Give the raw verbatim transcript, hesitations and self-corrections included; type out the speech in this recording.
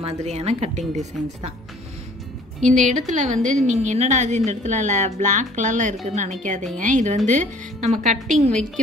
மாதிரியான cutting designs தான். இந்த இடத்துல வந்து நீங்கள் என்னடா இது இந்த இடத்துல பிளாக் கலரில் இருக்குதுன்னு நினைக்காதீங்க. இது வந்து நம்ம கட்டிங் வைக்கும்.